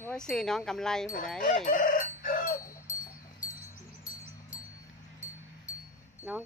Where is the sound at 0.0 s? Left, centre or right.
Centre.